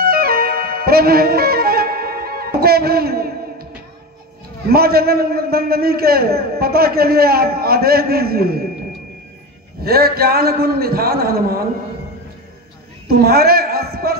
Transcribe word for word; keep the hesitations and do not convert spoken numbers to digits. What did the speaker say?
प्रभु को भी माँ जनक नंदिनी के पता के लिए आप आदेश दीजिए। हे ज्ञान गुण निधान हनुमान, तुम्हारे स्पर्श।